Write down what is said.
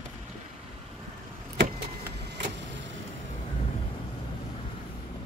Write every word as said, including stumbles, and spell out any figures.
(no speech)